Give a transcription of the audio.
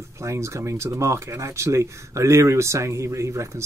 Planes coming to the market. And actually, O'Leary was saying he reckons